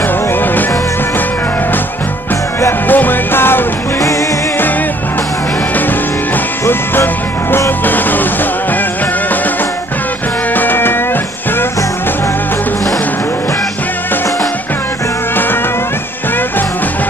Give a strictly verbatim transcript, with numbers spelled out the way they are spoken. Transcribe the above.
That woman I was with was just a cousin of mine.